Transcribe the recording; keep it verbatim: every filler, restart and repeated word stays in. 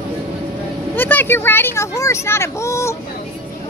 Look like you're riding a horse, not a bull.